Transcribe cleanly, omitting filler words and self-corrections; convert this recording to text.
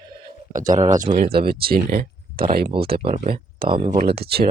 আর যারা রাজমোহিনী তাবিজ চিনে তারাই বলতে পারবে, তাও আমি বলে দিচ্ছি।